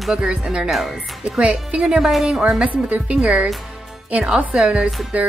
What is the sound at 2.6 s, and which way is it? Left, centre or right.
Speech, right.